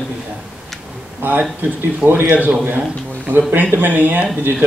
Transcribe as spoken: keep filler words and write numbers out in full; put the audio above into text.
है। आज fifty four years हो गए हैं, मगर प्रिंट में नहीं है, डिजिटल।